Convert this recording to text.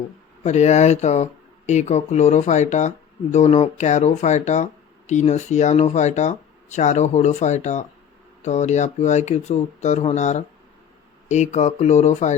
पर्याय आहेत 1 क्लोरोफायटा, 2 कॅरोफायटा, 3 सियानोफायटा, 4 होडोफायटा. तर या PYQचं उत्तर होणार 1 क्लोरोफायटा.